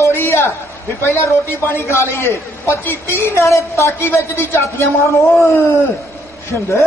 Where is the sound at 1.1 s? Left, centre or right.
Left.